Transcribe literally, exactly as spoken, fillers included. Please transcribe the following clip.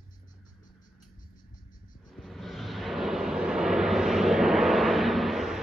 (no speech)